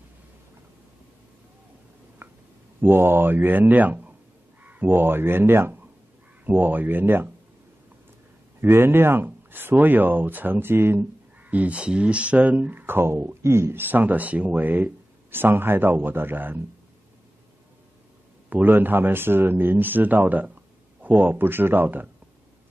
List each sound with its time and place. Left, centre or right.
2.2 s a sound: right
2.8 s speech: right
8.5 s speech: right
11.4 s speech: right
18.5 s speech: right